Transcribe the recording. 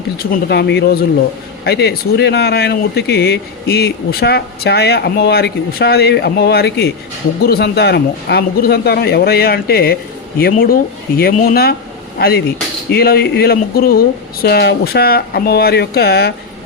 పిలుచుకుంటున్నాము ఈ రోజుల్లో. అయితే సూర్యనారాయణమూర్తికి ఈ ఉషా ఛాయ అమ్మవారికి, ఉషాదేవి అమ్మవారికి ముగ్గురు సంతానము. ఆ ముగ్గురు సంతానం ఎవరయ్యా అంటే యముడు, యమున, అదితి. వీళ్ళ ముగ్గురు ఉషా అమ్మవారి యొక్క